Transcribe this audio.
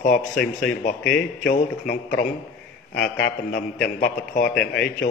ធម៌ផ្សេងផ្សេងរបស់គេចូលទៅក្នុងក្រុងកាប៉ាណឹម ទាំងវប្បធម៌ទាំងអីចូល។